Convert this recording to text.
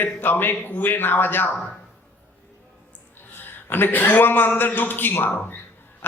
તમે કુએ નાવા જાઓ અને કુવામાં અંદર ડૂબકી મારો.